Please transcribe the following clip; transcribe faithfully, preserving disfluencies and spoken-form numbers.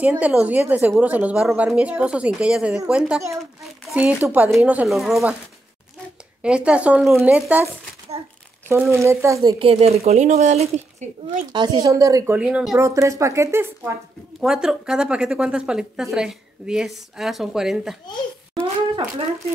Siente los diez, de seguro se los va a robar mi esposo sin que ella se dé cuenta. Sí, tu padrino se los roba. Estas son lunetas. Son lunetas de qué? De Ricolino, ¿verdad, Leti? Sí. Así son de Ricolino. Compró tres paquetes. Cuatro. Cuatro. Cada paquete, ¿cuántas paletitas trae? Diez. Ah, son cuarenta. No, no los aplastes.